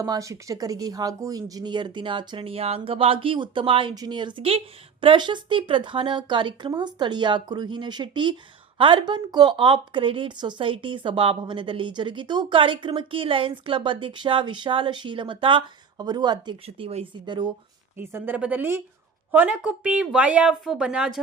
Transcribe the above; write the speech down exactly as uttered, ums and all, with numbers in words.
ಉತ್ತಮ ಶಿಕ್ಷಕರಿಗೆ ಹಾಗೂ ಇಂಜಿನಿಯರ್ ದಿನಾಚರಣೆಯ ಅಂಗವಾಗಿ ಉತ್ತಮ ಇಂಜಿನಿಯರ್ಸ್ಗೆ ಪ್ರಶಸ್ತಿ ಪ್ರದಾನ ಕಾರ್ಯಕ್ರಮ ಸ್ಥಳೀಯ ಕುರುಹಿನಶೆಟ್ಟಿ urban co-op credit society ಸಭಾಭವನದಲ್ಲಿ ಜರುಗಿತು. ಕಾರ್ಯಕ್ರಮಕ್ಕೆ ಲಯನ್ಸ್ ಕ್ಲಬ್ ಅಧ್ಯಕ್ಷ ವಿಶಾಲ ಶೀಲಮತ ಅವರು ಅಧ್ಯಕ್ಷತೆ ವಹಿಸಿದ್ದರು. ಈ ಸಂದರ್ಭದಲ್ಲಿ ಹೊನಕುಪ್ಪಿ ವೈಎಫ್ ಬನಾಜ.